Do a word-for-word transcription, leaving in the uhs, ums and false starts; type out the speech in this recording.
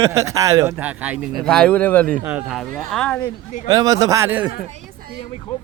ขายเลย โดนถ่ายใครหนึ่งนาที ขายพูดได้ป่ะนี่ เออถ่ายไปแล้วอ่านี่นี่ เออมาสัมภาษณ์เนี่ย ที่ยังไม่ครบ